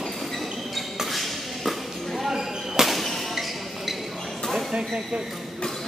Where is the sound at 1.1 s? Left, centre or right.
Centre.